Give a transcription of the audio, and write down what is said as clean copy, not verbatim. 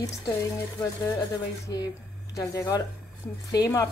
Keep stirring it further, otherwise ये जल जाएगा। और फ्लेम आप।